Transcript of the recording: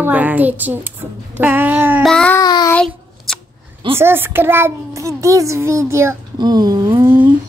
Bye. Bye. Bye. Subscribe this video.